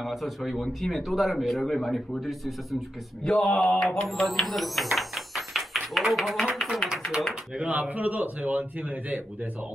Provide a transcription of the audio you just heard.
나가서 저희 원팀의 또 다른 매력을 많이 보여드릴 수 있었으면 좋겠습니다. 이야, 방금 말 되게 잘했어요. 오, 방금 한국 사람 같았어요. 네, 그럼 앞으로도 저희 원팀은 이제 무대에서.